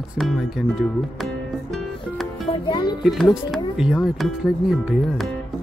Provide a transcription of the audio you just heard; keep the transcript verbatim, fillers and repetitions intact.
Maximum I can do. But that looks It looks, yeah, it looks like me a bear.